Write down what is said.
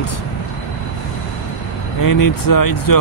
And it's the